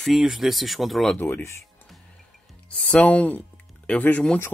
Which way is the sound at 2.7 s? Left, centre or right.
Centre.